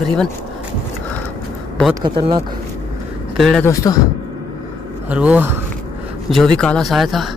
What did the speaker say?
तकरीबन बहुत खतरनाक पेड़ है दोस्तों। और वो जो भी काला साया था।